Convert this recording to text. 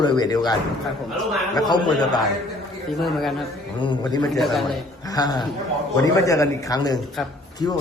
เลย weight เดียวกัน ครับผม แล้วเขามวยสไตล์ ฝีมือเหมือนกันครับ วันนี้มาเจอกัน เจอกันเลย วันนี้มาเจอกันอีกครั้งหนึ่ง ครับ คิดว่า